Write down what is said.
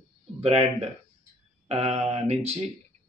Brand నుంచి.